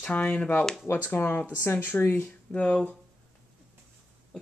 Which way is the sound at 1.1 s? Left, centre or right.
Left.